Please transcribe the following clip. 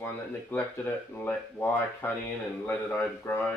One that neglected it and let wire cut in and let it overgrow.